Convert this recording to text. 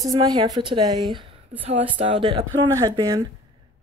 This is my hair for today. This is how I styled it. I put on a headband.